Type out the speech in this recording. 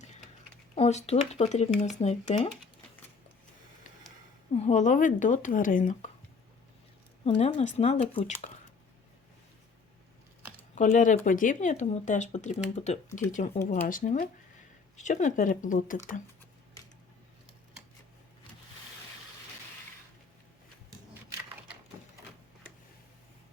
Ось тут потрібно знайти голови до тваринок. Вони у нас на липучках. Кольори подібні, тому теж потрібно бути дітям уважними, щоб не переплутати.